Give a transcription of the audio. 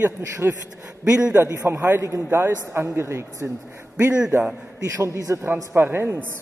Schrift, Bilder, die vom Heiligen Geist angeregt sind, Bilder, die schon diese Transparenz.